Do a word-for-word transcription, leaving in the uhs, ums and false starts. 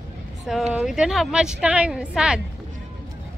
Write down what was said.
So we don't have much time. Sad.